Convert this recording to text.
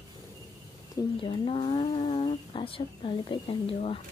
Ces ncuav noj qab tshaj plaws li peb cov ncuav.